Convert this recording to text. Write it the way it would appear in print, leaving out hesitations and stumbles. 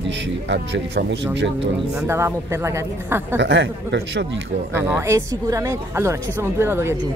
I famosi gettonisti. Andavamo per la carità. Perciò dico. No, è sicuramente. Allora, ci sono due valori aggiunti.